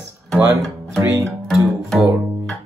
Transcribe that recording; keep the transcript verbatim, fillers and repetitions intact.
One, three, two, four.